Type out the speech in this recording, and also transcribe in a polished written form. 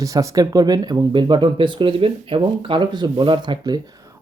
Subscribe করবেন এবং bell button press করে দিবেন এবং কারো কিছু বলার থাকলে।